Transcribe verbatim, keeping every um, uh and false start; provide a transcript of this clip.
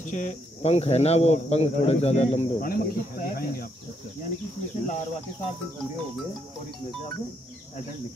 पंख है ना, वो पंख थोड़े ज्यादा लंबे होते हैं। दिखाएंगे आपको। यानी कि इसमें से लार्वा के सात दिन पूरे हो गए और इसमें से अब एडल्ट।